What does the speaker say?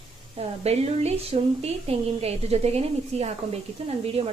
ಬೆಳ್ಳುಳ್ಳಿ, ಶುಂಠಿ, ತೆಂಗಿನಕಾಯಿ ಇದ್ರ ಜೊತೆಗೇನೆ ಮಿಕ್ಸಿಗೆ ಹಾಕೊಬೇಕಿತ್ತು. ನಾನು ವಿಡಿಯೋ.